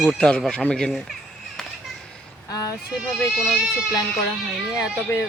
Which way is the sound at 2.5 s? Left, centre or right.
Left.